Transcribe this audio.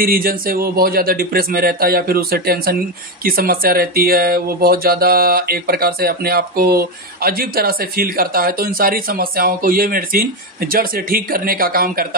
Reason से वो बहुत ज़्यादा डिप्रेस में रहता है या फिर उसे टेंशन की समस्या रहती है, वो बहुत ज़्यादा एक प्रकार से अपने आप को अजीब तरह से फील करता है, तो इन सारी समस्याओं को ये मेडिसिन जड़ से ठीक करने का काम करता है।